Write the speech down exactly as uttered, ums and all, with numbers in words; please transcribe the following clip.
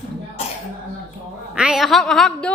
ไอเอาฮอกเอาฮอกอยู่.